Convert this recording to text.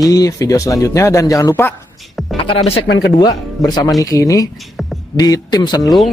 Di video selanjutnya, dan jangan lupa akan ada segmen kedua bersama Niki ini di tim Senlung.